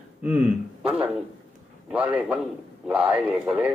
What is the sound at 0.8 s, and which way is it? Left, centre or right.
A man's voice, centre.